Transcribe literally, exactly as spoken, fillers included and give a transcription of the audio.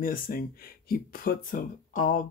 Missing. He puts them all.